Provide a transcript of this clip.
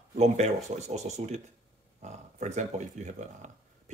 Long barrel, so it's also suited. For example, if you have a